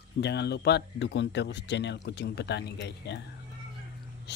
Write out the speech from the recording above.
Jangan lupa dukung terus channel Kucing Petani guys ya.